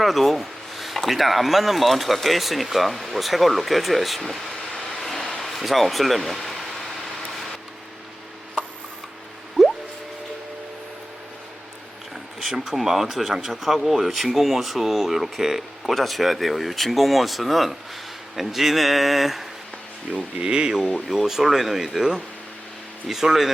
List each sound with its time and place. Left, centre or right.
0.0 s speech: centre
4.9 s a sound: centre
12.1 s speech: centre
16.0 s speech: centre
20.4 s speech: right
21.1 s speech: centre
23.0 s speech: centre